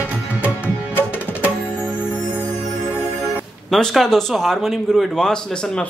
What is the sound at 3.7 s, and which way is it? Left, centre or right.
A man's voice, centre.